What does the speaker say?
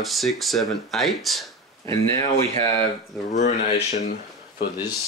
6, 7, 8. And now we have the ruination for this